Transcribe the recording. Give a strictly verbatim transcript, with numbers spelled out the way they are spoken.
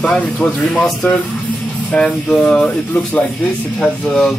Time it was remastered, and uh, it looks like this. It has a